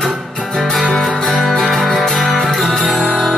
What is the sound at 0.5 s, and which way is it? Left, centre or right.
Music, centre.